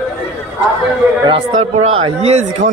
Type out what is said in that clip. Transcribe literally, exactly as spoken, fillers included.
ৰাস্তাৰ পৰা আহিয়ে যিখন।